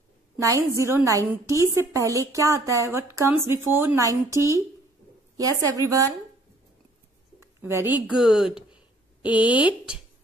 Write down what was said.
90 90 से पहले क्या आता है? What comes before 90? Yes everyone, very good. 8.